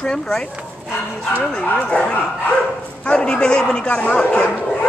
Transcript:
Trimmed, right? And he's really, really pretty. How did he behave when you got him out, Kim?